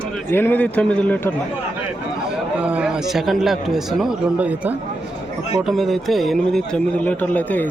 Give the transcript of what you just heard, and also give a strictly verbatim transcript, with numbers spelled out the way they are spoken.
ఎనిమిది తొమ్మిది లీటర్లు. సెకండ్ లాక్టేషన్, రెండో ఈత. పూట మీద అయితే ఎనిమిది తొమ్మిది లీటర్లు అయితే.